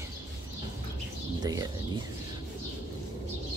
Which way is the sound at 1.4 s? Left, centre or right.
Centre.